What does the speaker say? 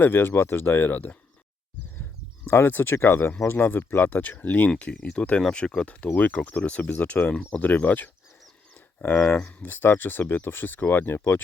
Wierzba też daje radę. Ale co ciekawe, można wyplatać linki. I tutaj na przykład to łyko, które sobie zacząłem odrywać. Wystarczy sobie to wszystko ładnie pociąć.